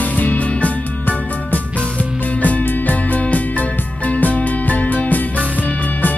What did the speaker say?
(no speech)